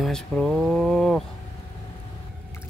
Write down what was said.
Mas Bro.